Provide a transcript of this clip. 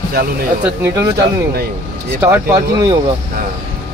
चालू नहीं। अच्छा, न्यूट्रल में चालू नहीं होगा, स्टार्ट पार्किंग में ही होगा। हाँ।